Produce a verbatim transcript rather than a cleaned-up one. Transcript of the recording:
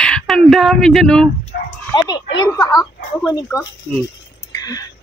Ang dami dyan, oh. Ate, ayun pa oh. Kukunin ko. Hmm.